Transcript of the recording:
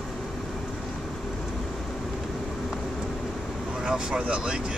I wonder how far that lake